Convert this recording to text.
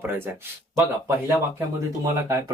वापरायचा आहे. बघा, पहिल्या वाक्यामध्ये तुम्हाला काय